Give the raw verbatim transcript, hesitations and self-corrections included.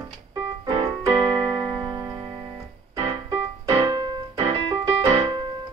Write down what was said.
(no speech)